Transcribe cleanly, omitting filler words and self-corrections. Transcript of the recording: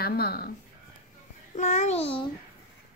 Grandma. Mommy.